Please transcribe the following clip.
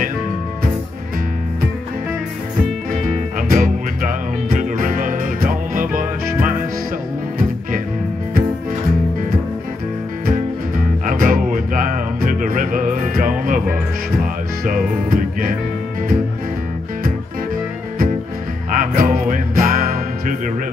I'm going down to the river, gonna wash my soul again. I'm going down to the river, gonna wash my soul again. I'm going down to the river.